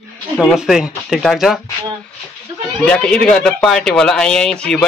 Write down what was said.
नमस्ते, ठीक ठाक छ? द्याख, इदगा त पार्टी वाला आई आई छी।